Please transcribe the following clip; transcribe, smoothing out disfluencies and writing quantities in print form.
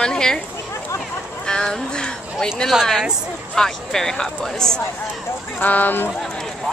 Here. Waiting in line. Hot, very hot boys.